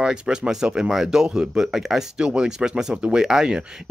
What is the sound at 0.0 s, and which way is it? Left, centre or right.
Speech, centre.